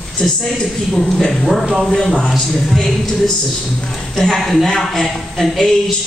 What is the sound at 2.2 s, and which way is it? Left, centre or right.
Speech, centre.